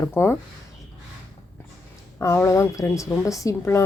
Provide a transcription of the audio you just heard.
இருக்கும். அவ்வளோதான் ஃப்ரெண்ட்ஸ், ரொம்ப சிம்பிளாக.